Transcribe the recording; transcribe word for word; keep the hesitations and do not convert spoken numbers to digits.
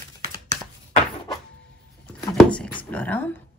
Haideți să explorăm.